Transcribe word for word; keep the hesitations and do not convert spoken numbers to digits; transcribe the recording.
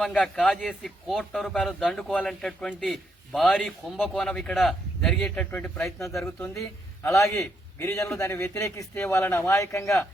కాజేసి కోట్ల రూపాయలు దండుకోవాలంటటువంటి భారీ కుంభకోణం ఇక్కడ జరిగేటటువంటి ప్రయత్నం జరుగుతుంది. అలాగే గిరిజనులు దాన్ని వ్యతిరేకిస్తే వాళ్ళని అమాయకంగా.